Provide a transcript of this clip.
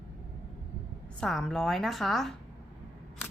300นะคะ